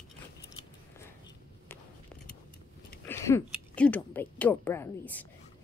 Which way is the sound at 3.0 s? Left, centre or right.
Centre.